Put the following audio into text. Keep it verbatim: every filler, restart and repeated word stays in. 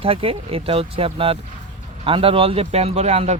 থাকে। এটা হচ্ছে আপনার আন্ডারওয়াল যে প্যান পরে আন্ডার।